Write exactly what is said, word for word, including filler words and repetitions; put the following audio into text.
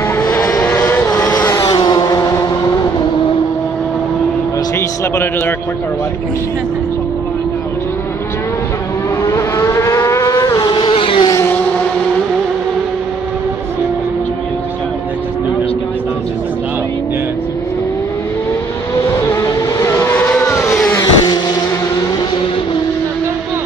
Is he slipping out of there quick or what? Yeah.